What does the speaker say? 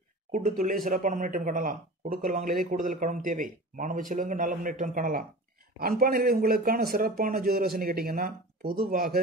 கூட்டுத்தொழிலே சிறப்பான முன்னேற்றம் காணலாம். கொடுக்கல் வாங்கலிலே கூடுதல் கவனம் தேவை. மாணவ செல்வங்கள் நல்ல முன்னேற்றம் காணலாம். அன்பானவர்களே, உங்களுக்கான சிறப்பான ஜோதிடரசனை கேட்டிங்கன்னா, பொதுவாக